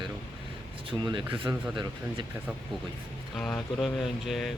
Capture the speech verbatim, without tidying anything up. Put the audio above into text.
조문을 그 순서대로 편집해서 보고 있습니다. 아, 그러면 이제.